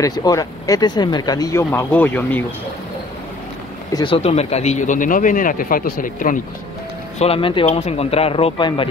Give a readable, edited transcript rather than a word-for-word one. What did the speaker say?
Ahora, este es el mercadillo Magollo, amigos. Ese es otro mercadillo donde no venden artefactos electrónicos. Solamente vamos a encontrar ropa en variedad.